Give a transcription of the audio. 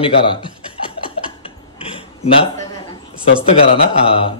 करा ना, स्वस्त करा ना. हा.